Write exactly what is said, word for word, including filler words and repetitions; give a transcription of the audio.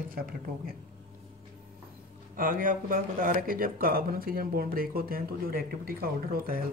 Separate हो गया। आगे आपके पास बता रहा है कि जब carbon oxygen bond break होते हैं तो जो रिएक्टिविटी का ऑर्डर होता है।